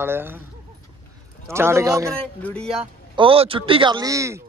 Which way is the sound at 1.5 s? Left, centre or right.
Centre.